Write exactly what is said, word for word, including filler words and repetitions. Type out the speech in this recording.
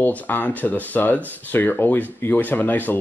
Holds onto the suds, so you're always you always have a nice